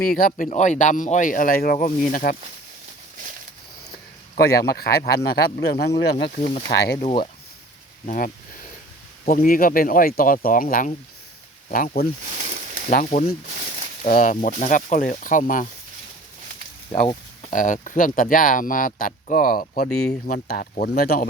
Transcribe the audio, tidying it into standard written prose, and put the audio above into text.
มีครับเป็นอ้อยดำอ้อยอะไรเราก็มีนะครับ ก็อยากมาขายพันธุ์นะครับ เรื่องทั้งเรื่องก็คือมาถ่ายให้ดูอะนะครับ พวกนี้ก็เป็นอ้อยตอสองหลังฝน หมดนะครับ ก็เลยเข้ามา เอา เครื่องตัดหญ้ามาตัดก็พอดีมันตากฝนไม่ต้องเอา